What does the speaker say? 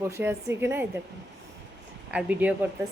বসে আছি এখানে, এই দেখো, আর ভিডিও করতেছি।